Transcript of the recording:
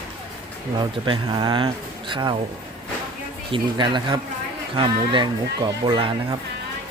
เราจะไปหาข้าว กินกันนะครับ ข้าวหมูแดงหมูกรอบโบราณนะครับ